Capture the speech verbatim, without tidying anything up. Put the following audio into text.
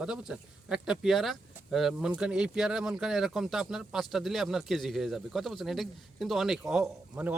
কথা বলছেন, একটা পেয়ারা মনে করেন এই পেয়ারা মনে করেন এরকম তো আপনার পাঁচটা দিলে আপনার কেজি হয়ে যাবে। কথা বলছেন, এটা কিন্তু অনেক মানে।